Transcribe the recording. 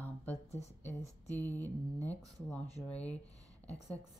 But this is the NYX Lingerie XX.